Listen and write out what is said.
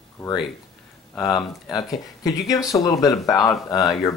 Great. Okay, could you give us a little bit about your